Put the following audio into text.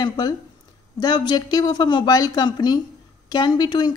Example, the objective of a mobile company can be to